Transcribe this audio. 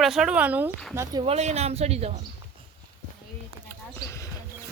આપણે સડવાનું નથી, વળીને આમ સડી જવાનું.